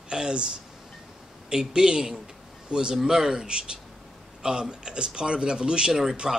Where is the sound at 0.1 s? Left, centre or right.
Right.